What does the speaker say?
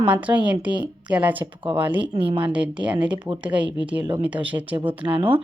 మంత్రం ఏంటి, ఎలా చెప్పుకోవాలి, నియమాలు ఏంటి అనేది పూర్తిగా ఈ వీడియోలో మీతో షేర్ చేయబోతున్నాను.